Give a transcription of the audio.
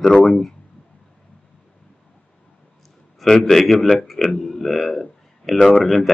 Drawing، فيبدأ يجيب لك الأوامر اللي انت.